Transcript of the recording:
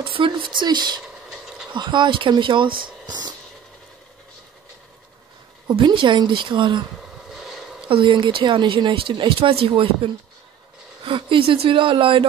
50. Aha, ich kenne mich aus. Wo bin ich eigentlich gerade? Also hier in GTA, nicht in echt. In echt weiß ich, wo ich bin. Ich sitze wieder alleine.